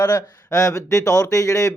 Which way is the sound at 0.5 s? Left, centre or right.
Left.